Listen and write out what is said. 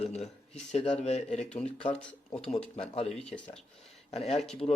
Hisseder ve elektronik kart otomatikmen alevi keser. Yani eğer ki burada